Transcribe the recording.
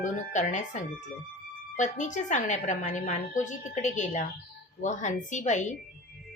करण्यास सांगितले. पत्नीच्या सांगण्याप्रमाणे मानकोजी तिकडे गेला व हंसीबाई.